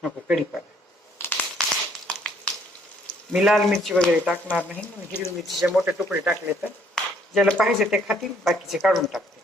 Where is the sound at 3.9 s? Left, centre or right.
Centre.